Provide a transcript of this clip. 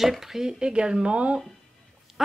J'ai pris également